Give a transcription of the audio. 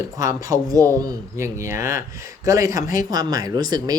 ความพะวงอย่างเงี้ย ก็เลยทำให้ความหมายรู้สึกไม่